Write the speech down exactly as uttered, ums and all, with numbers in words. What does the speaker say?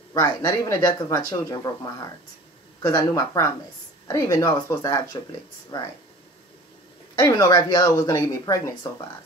Right. Not even the death of my children broke my heart. Because I knew my promise. I didn't even know I was supposed to have triplets. Right. I didn't even know Raffaello was going to get me pregnant so fast.